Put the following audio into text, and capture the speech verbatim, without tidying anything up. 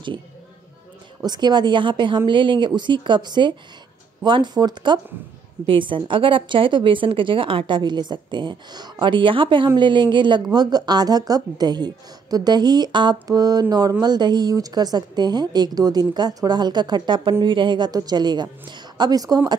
उसके बाद यहाँ पे हम ले लेंगे उसी कप से one fourth cup बेसन। अगर आप चाहे तो बेसन की जगह आटा भी ले सकते हैं। और यहाँ पे हम ले लेंगे लगभग आधा कप दही। तो दही आप नॉर्मल दही यूज कर सकते हैं, एक दो दिन का, थोड़ा हल्का खट्टापन भी रहेगा तो चलेगा। अब इसको हम।